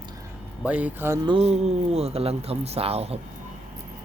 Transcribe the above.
ใบคานัวกำลังทำสาวครับ